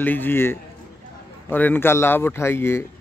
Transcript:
लीजिए और इनका लाभ उठाइए।